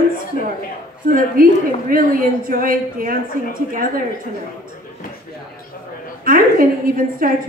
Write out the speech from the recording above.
Floor so that we can really enjoy dancing together tonight. I'm going to even start to